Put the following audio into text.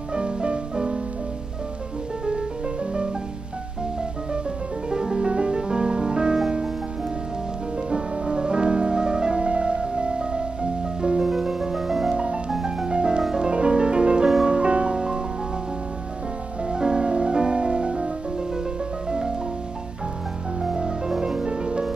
(no speech)